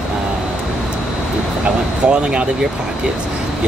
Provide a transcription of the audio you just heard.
I want falling out of your pockets.